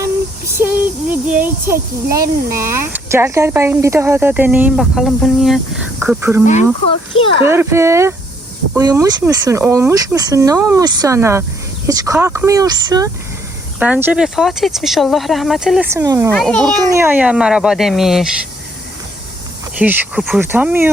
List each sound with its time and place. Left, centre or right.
0.0 s a sound: centre
1.6 s speech: centre
6.4 s speech: left
7.4 s speech: centre
16.3 s speech: centre
19.8 s speech: centre